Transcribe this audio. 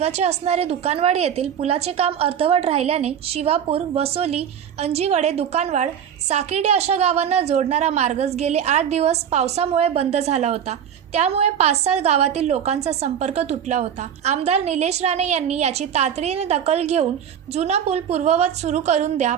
महत्त्वाचे असणारे दुकानवाड येथील पुलाचे काम अर्धवट राहिल्याने शिवापूर, वसोली, अंजिवडे, दुकानवाड, साकिर्डे अशा गावांना जोडणारा मार्गच गेले 8 दिवस पावसामुळे बंद झाला होता. त्यामुळे 5-7 गावातील लोकांचा संपर्क तुटला होता. आमदार निलेश राणे यांनी याची तातडीने दखल घेऊन जुना पूल पूर्ववत सुरू करून द्या.